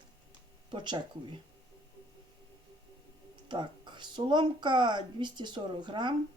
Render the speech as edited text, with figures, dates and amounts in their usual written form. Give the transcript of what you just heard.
По чекові. Так, соломка 240 грам.